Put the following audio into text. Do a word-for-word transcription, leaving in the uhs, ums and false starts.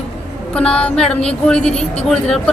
पुन्हा मॅडमनी एक गोळी दिली. ती गोळी दिल्यावर परत.